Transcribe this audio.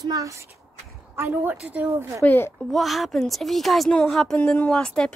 Mask. I know what to do with it. Wait, what happens? If you guys know what happened in the last episode.